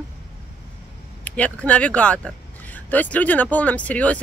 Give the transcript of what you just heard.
Я как навигатор. То есть люди на полном серьезе.